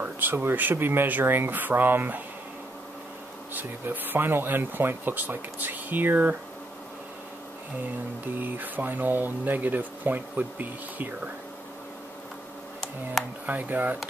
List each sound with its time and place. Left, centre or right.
0.0 s speech: right
3.5 s speech: right
8.4 s speech: right
13.2 s speech: centre
13.5 s speech: right